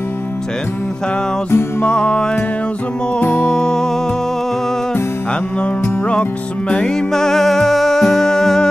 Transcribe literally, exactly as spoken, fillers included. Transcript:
Ten thousand miles or more, and the rocks may melt.